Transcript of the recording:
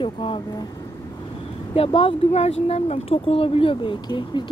Yok abi. Ya bazı güvercinler bilmiyorum, tok olabiliyor belki. Biz